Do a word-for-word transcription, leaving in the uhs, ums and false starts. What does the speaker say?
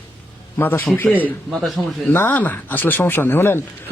মাথা সমস্যা। শীতে মাথা সমস্যা। না না, আসলে সমস্যা নেই, শোনেন।